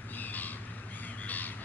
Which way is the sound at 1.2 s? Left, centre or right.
Left.